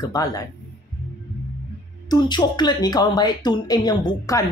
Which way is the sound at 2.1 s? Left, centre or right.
Centre.